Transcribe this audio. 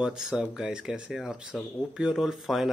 What's up guys, कैसे हैं आप सब? Hope you are all fine.